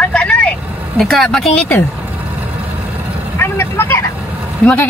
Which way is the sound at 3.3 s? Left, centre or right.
Left.